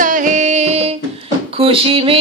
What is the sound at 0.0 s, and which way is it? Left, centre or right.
Music, right.